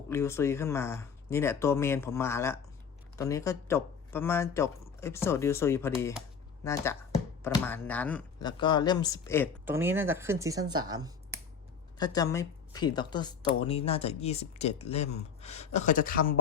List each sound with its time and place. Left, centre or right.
0.1 s speech: centre
9.6 s speech: centre
11.9 s speech: centre